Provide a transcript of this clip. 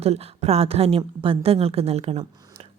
പ്രാധാന്യം ബന്ധങ്ങൾക്ക് നൽകണം.